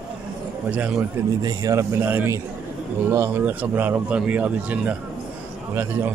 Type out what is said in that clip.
واجعله من يديه يا رب العالمين. اللهم اجعل قبرها روضة من رياض الجنة ولا تجعل.